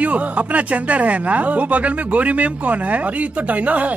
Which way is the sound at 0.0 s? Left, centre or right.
Right.